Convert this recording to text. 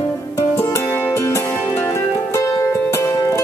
(no speech)